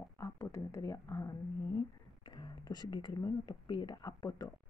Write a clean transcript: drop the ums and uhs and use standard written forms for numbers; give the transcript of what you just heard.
Από την εταιρεία Annie. Το συγκεκριμένο το πήρα από το